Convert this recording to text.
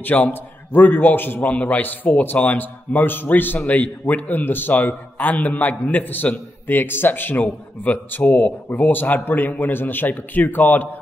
Jumped. Ruby Walsh has run the race 4 times, most recently with Un de Sceaux and the magnificent, the exceptional Vautour. We've also had brilliant winners in the shape of Q Card.